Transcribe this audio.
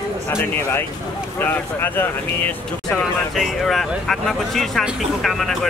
आदरणीय भाइ, र आज हामी यस सभामा चाहिँ एउटा आत्माको चिर शान्तिको कामना।